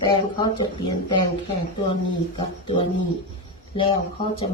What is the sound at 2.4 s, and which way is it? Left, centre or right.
Speech, centre.